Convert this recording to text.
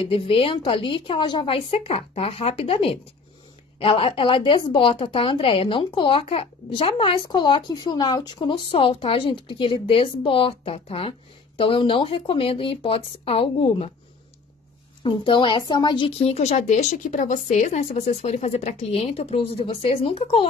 De vento ali, que ela já vai secar, tá? Rapidamente. Ela desbota, tá, Andréia? Não coloca, jamais coloque em fio náutico no sol, tá, gente? Porque ele desbota, tá? Então, eu não recomendo em hipótese alguma. Então, essa é uma diquinha que eu já deixo aqui pra vocês, né? Se vocês forem fazer pra cliente ou pro uso de vocês, nunca coloquem.